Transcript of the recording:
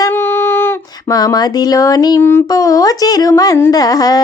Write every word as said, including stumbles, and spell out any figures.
మా మదిలో నింపు చిరుమందహాసం.